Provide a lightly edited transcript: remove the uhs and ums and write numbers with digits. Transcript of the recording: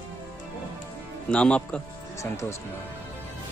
नाम आपका? संतोष कुमार।